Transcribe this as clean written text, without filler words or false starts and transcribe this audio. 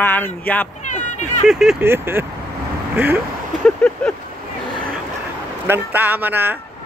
Anŭn yap. Đang ta mơ̆n anai.